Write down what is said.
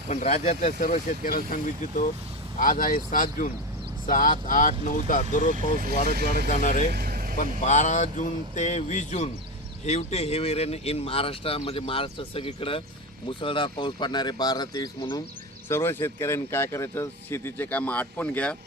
पण राज्यातल्या सर्व शेतकऱ्यांना सांगू इच्छितो, आज आहे 7 जून, 7, 8, 9, 10 दररोज पाऊस वाढत वाढत जाणार आहे. पण 12 जून ते 20 जून heavy to heavy rain in Maharashtra, म्हणजे महाराष्ट्र सगळीकडं मुसळधार पाऊस पडणार आहे 12 23. म्हणून सर्व शेतकऱ्यांनी काय करायचं, शेतीचे कामं आटपून घ्या.